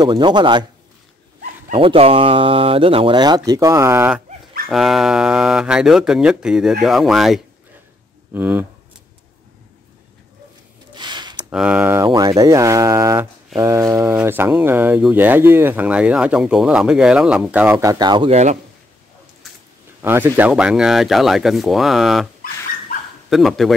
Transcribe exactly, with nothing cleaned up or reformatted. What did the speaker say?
Mình nhốt hết rồi, không có cho đứa nào ngoài đây hết, chỉ có à, à, hai đứa cưng nhất thì được ở ngoài. Ừ. À, ở ngoài để à, à, sẵn à, vui vẻ với thằng này, nó ở trong chuồng nó làm thấy ghê lắm, làm cào cào cào thấy ghê lắm. À, xin chào các bạn à, trở lại kênh của à, Tính Mập ti vi.